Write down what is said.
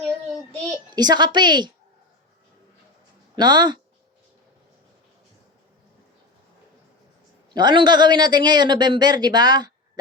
Yung hindi. Isa kape. No? No, anong gagawin natin ngayon? November, di ba?